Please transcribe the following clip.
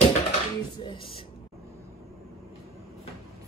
Jesus.